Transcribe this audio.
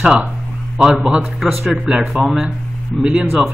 अच्छा और बहुत ट्रस्टेड प्लेटफॉर्म है। Millions of